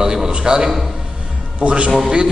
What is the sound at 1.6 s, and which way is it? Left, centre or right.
Speech, right.